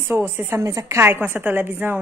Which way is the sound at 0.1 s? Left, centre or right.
Right.